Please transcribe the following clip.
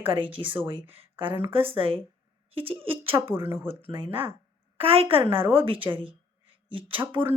करायची सवय, कारण कसं आहे, हिची इच्छा पूर्ण होत नाही ना, काय करणार हो बिचारी, इच्छा पूर्ण.